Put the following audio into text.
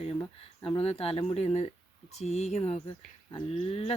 കഴിയുമ്പോൾ നമ്മളൊന്ന് തലമുടി ഒന്ന് ചീകി നോക്ക്, നല്ല.